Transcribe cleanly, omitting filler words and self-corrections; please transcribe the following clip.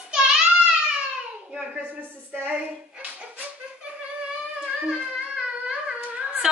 You want Christmas to stay? So